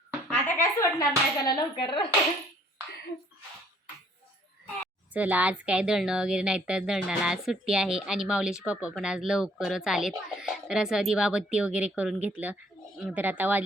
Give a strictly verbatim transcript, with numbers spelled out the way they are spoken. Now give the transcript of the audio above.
आता काय सोडणार नाही त्याला लवकर. चला, आज काय दळणं वगैरे नाही, तर दळणाला आज सुट्टी आहे आणि माऊलीचे पप्पा पण आज लवकरच आलेत. तर असं दिवाबत्ती वगैरे करून घेतलं. तर आता वाजले.